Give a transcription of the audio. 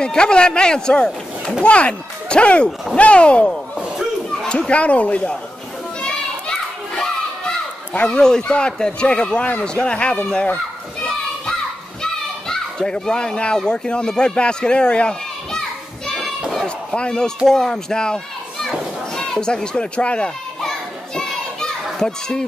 Cover that man, sir. 1, 2, no. 2 count only, though. I really thought that Jacob Ryan was going to have him there. Jacob Ryan now working on the breadbasket area. Just applying those forearms now. Looks like he's going to try to put Steve